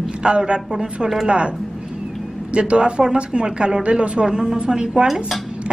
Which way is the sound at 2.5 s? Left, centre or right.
Right.